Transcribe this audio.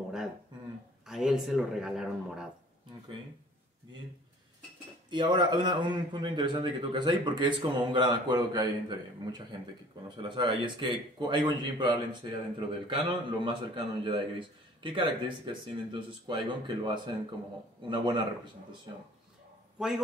Morado. A él se lo regalaron morado. Ok, bien. Y ahora, un punto interesante que tocas ahí, porque es como un gran acuerdo que hay entre mucha gente que conoce la saga, y es que Qui-Gon Jinn probablemente sería dentro del canon lo más cercano a un Jedi gris. ¿Qué características tiene entonces Qui-Gon que lo hacen como una buena representación? Qui-Gon.